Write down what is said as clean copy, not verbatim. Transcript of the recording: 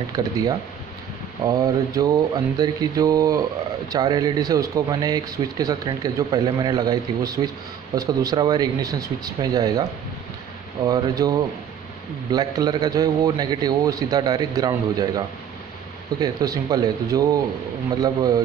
कर दिया और जो अंदर की जो 4 LED है उसको मैंने एक स्विच के साथ कनेक्ट किया, जो पहले मैंने लगाई थी वो स्विच, और उसका दूसरा wire ignition switch में जाएगा और जो ब्लैक कलर का जो है वो नेगेटिव, वो सीधा डायरेक्ट ग्राउंड हो जाएगा। ओके, तो सिंपल है। तो जो मतलब।